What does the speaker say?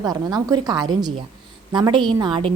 പറഞ്ഞു, നമുക്കൊരു കാര്യം ചെയ്യാം, നമ്മുടെ ഈ നാടിന്റെ.